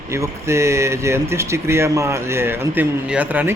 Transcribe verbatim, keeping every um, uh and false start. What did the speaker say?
એ વખતે જે અંત્યેષ્ટિ ક્રિયામાં જે અંતિમ યાત્રા.